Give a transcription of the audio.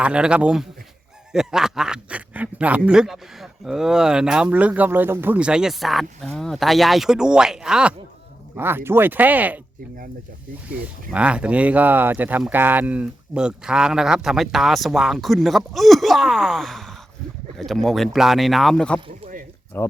แล้วนะครับผม น้ำลึก เออ น้ำลึกครับเลยต้องพึ่งไสยศาสตร์ตายายช่วยด้วยอ่ะ มาช่วยแท้ ทีมงานมาจากศรีเกต มาตอนนี้ก็จะทำการเบิกทางนะครับทำให้ตาสว่างขึ้นนะครับเอื้อ เราจะมองเห็นปลาในน้ำนะครับ รอ